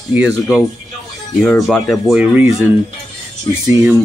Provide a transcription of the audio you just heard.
Years ago, you heard about that boy Reason. You see him.